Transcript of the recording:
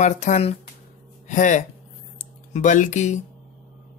समर्थन है, बल्कि।